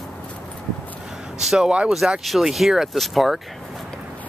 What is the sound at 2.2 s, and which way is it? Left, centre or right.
Speech, centre.